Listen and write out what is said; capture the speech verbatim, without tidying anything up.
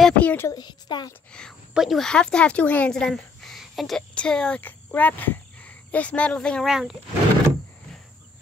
Up here until it hits that. But you have to have two hands and, and to, to like wrap this metal thing around it.